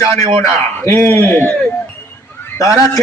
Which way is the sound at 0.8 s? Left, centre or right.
Left.